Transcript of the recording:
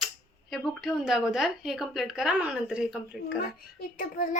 हे बुक ठेवून द्या अगोदर, हे कम्प्लीट करा, मग नंतर हे कम्प्लीट करा. इथं.